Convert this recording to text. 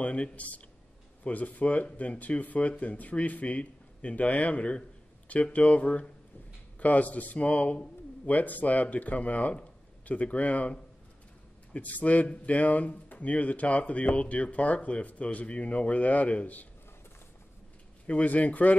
It was a foot, then 2 foot, then 3 feet in diameter, tipped over, caused a small wet slab to come out to the ground. It slid down near the top of the old Deer Park lift. Those of you who know where that is. It was incredible.